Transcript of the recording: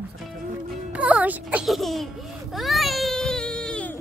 Push.